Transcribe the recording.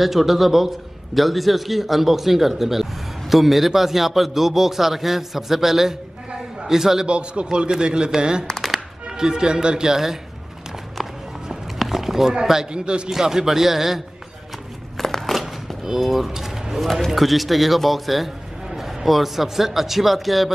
छोटा सा बॉक्स, जल्दी से उसकी अनबॉक्सिंग करते हैं पहले। तो मेरे पास यहाँ पर दो बॉक्स आ रखे हैं। सबसे पहले इस वाले बॉक्स को खोल के देख लेते हैं कि इसके अंदर क्या है। और पैकिंग तो इसकी काफ़ी बढ़िया है और कुछ इस तरीके का बॉक्स है। और सबसे अच्छी बात क्या है?